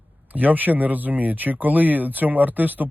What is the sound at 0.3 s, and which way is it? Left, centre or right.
Speech, right.